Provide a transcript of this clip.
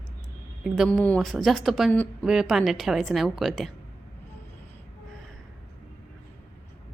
एकदम मऊ असं, जास्त पण वेळ पाण्यात ठेवायचं नाही उकळत्या.